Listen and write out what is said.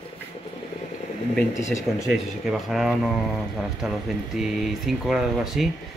26,6, así que bajará hasta los 25 grados o así.